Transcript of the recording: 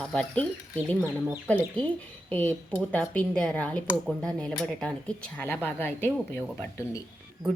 కాబట్టి ఇది మన మొక్కలకి పూత పిందె రాలిపోకుండా నిలబడటానికి చాలా బాగా అయితే ఉపయోగపడుతుంది.